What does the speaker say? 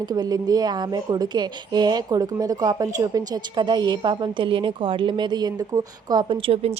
వెళ్ళింది ఆమె కొడుకే. ఏ కొడుకు మీద కోపం చూపించవచ్చు కదా, ఏ పాపం తెలియని కోడల మీద ఎందుకు కోపం చూపించావు?